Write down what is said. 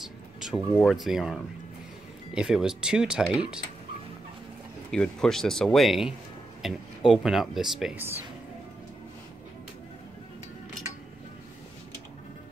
towards the arm. If it was too tight, you would push this away and open up this space.